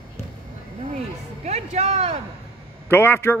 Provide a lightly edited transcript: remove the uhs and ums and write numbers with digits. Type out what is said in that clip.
Nice. Good job. Go after it,